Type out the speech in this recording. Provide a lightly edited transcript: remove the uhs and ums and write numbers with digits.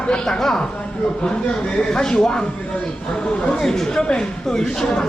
갔다가 다시 왕 거기 주점에 또 일찍.